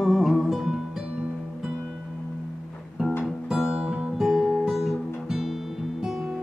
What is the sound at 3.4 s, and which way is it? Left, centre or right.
Music, centre.